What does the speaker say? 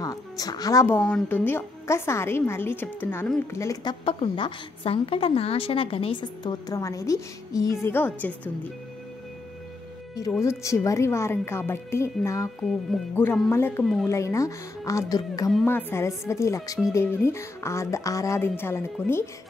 చాలా బాగుంటుంది. ఒక్కసారి మళ్ళీ చెప్తున్నాను, మీ పిల్లలకి తప్పకుండా సంకట నాశన గణేశ స్తోత్రం అనేది ఈజీగా వచ్చేస్తుంది. ఈరోజు చివరి వారం కాబట్టి నాకు ముగ్గురమ్మలకు మూలైన ఆ దుర్గమ్మ, సరస్వతి, లక్ష్మీదేవిని ఆరాధించాలనుకుని.